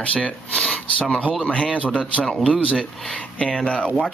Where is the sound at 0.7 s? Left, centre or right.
Left.